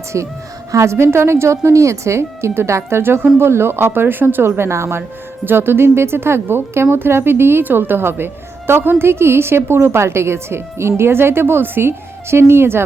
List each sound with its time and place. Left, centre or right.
0.1 s a woman's voice: right